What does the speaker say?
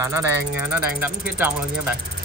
Nó đang đánh phía trong luôn nha các bạn.